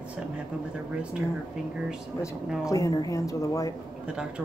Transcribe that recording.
Something happened with her wrist or her fingers. I don't know. Cleaning her hands with a wipe. The doctor.